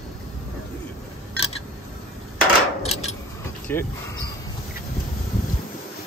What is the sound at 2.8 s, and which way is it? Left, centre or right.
Keys jangling, left.